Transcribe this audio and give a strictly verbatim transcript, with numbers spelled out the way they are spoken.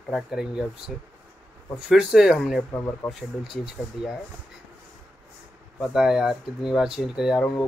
Track करेंगे अब से। और फिर से हमने अपना workout schedule change कर दिया है। पता है यार कितनी बार चेंज कर जा रहा हूँ।